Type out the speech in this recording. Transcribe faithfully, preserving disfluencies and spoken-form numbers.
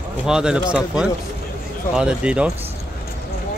وهذا اللي بصفة هذا الديلوكس.